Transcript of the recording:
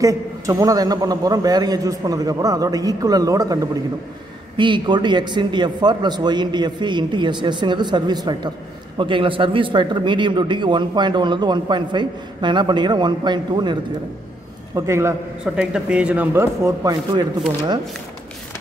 Okay, so மூணாவது என்ன பண்ண போகிறோம்? பேரிங்கை சூஸ் பண்ணதுக்கப்புறம் அதோட ஈக்குவலன்ட் லோடை கண்டுபிடிக்கணும். P equal to X into FR plus Y into FE into S. எஸ்ங்கிறது service factor. ஓகேங்களா? Service factor medium டியூட்டிக்கு 1.1லேருந்து 1.5. நான் என்ன பண்ணிக்கிறேன்? 1.2ன்னு எடுத்துக்கிறேன். ஓகேங்களா? So take the page number 4.2 எடுத்துக்கோங்க.